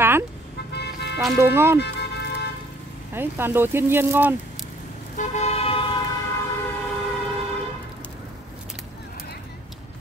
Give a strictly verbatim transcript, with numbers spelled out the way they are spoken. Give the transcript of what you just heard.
Bán toàn đồ ngon. Đấy, toàn đồ thiên nhiên ngon.